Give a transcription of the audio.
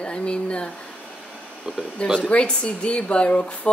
I mean, there's a great CD by Roquefort.